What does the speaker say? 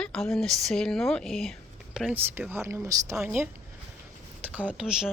але не сильно і, в принципі, в гарному стані. Така дуже.